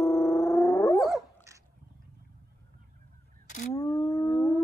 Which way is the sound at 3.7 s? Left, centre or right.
Centre.